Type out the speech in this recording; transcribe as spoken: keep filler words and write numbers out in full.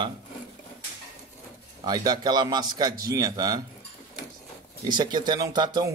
Aí dá aquela mascadinha, tá? Esse aqui até não tá tão